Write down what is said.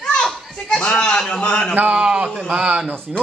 ¡No! ¡Se cayó! Mano, mano. No, qué mano, si no.